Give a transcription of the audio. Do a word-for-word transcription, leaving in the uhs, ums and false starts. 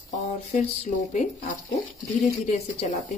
और फिर स्लो पे आपको धीरे धीरे ऐसे चलाते।